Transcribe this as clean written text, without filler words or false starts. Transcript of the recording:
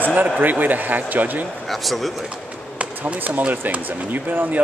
Isn't that a great way to hack judging? Absolutely. Tell me some other things. I mean, you've been on the